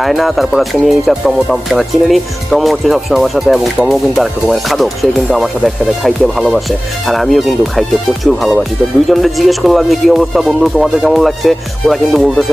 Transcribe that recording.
না। তারপর আজকে নিয়ে গেছি। আর তম তো আপনারা চিনেনি, তম হচ্ছে সবসময় আমার সাথে, এবং তম কিন্তু আরেক রকমের খাদক, সে কিন্তু আমার সাথে একসাথে খাইতে ভালোবাসে, আর আমিও কিন্তু খাইতে প্রচুর ভালোবাসি। তো দুইজনের জিজ্ঞেস করলাম যে কি অবস্থা বন্ধু, তোমাদের কেমন লাগছে? ওরা কিন্তু বলতেছে।